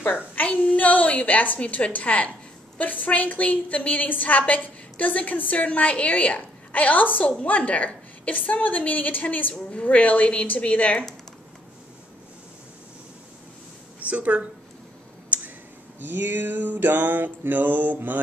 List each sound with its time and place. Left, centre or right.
0.0 s child singing: left
0.5 s a woman's voice: left
9.5 s a woman's voice: left
14.1 s speech: right
15.2 s a sound: right